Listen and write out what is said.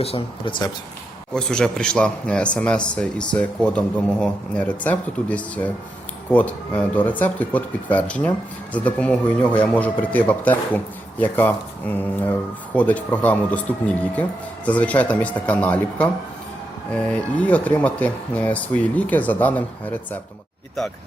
Рецепт. Ось уже прийшла смс із кодом до мого рецепту. Тут є код до рецепту і код підтвердження. За допомогою нього я можу прийти в аптеку, яка входить в програму "Доступні ліки". Зазвичай там є така наліпка. І отримати свої ліки за даним рецептом. І так,